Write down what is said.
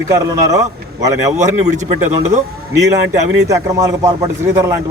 అధికారులు ఉన్నారో వాళ్ళని ఎవరిని విడిచిపెట్టేది ఉండదు. నీలాంటి అవినీతి అక్రమాలకు పాల్పడే శ్రీధర్ లాంటి.